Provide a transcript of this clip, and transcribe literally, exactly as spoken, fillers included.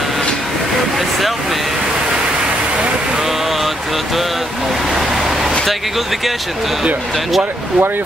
It's helped me uh, to, to, uh, take a good vacation. To, Yeah. to enjoy. What What are you